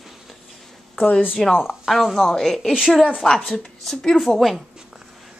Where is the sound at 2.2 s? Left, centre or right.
Centre.